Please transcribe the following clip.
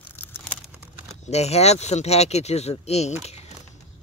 They had some packages of ink.